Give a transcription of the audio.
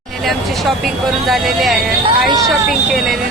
आमची शॉपिंग करून झालेली आहे आणि काही शॉपिंग केलेली.